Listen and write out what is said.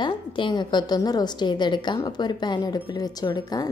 തേങ്ങക്കൊത്തൊന്ന് roast ചെയ്തെടുക്കാം. അപ്പോൾ ഒരു പാൻ അടുപ്പിൽ വെച്ച് കൊടുക്കാം.